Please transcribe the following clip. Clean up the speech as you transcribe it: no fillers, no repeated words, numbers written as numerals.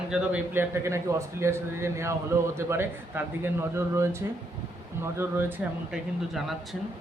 যাদব এই প্লেয়ারটাকে নাকি অস্ট্রেলিয়া সিরিজে নেওয়া হলেও হতে পারে, তার দিকে নজর রয়েছে এমনটাই কিন্তু জানাচ্ছেন।